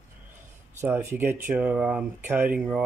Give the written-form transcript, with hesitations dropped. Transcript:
So if you get your coating right,